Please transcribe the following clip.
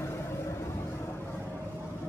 (no speech)